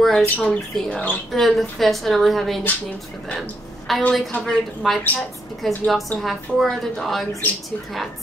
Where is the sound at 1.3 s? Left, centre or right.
Centre.